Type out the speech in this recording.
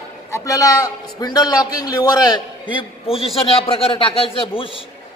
आपल्याला spindle locking liver आहे, ही position या प्रकारे टाकायचं आहे बुश.